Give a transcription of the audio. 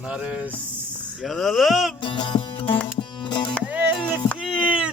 Yanarız. Yanalım. Elfi.